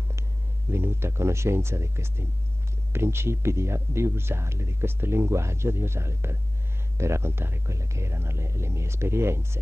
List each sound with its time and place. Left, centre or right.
0.7 s speech: right